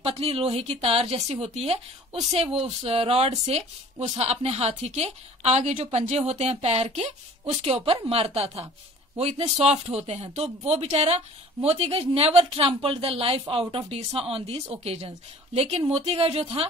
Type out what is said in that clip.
पतली लोहे की तार जैसी होती है, उससे वो उस रॉड से उस अपने हाथी के आगे जो पंजे होते हैं पैर के, उसके ऊपर मारता था। वो इतने सॉफ्ट होते हैं। तो वो बेचारा Moti Gaj never trampled the life out of Deesa on these occasions. लेकिन मोतीगज जो था।